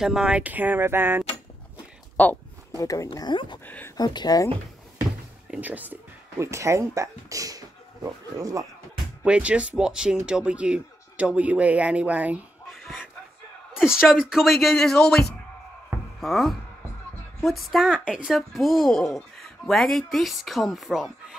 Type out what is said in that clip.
To my caravan. Oh, we're going now? Okay. Interesting. We came back. We're just watching WWE anyway. This show is coming in as always. Huh? What's that? It's a ball. Where did this come from?